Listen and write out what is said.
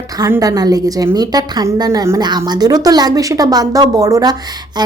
ঠান্ডা না লেগে যায়, মেয়েটা ঠান্ডা না, মানে আমাদেরও তো লাগবে সেটা বাদ দাও, বড়রা।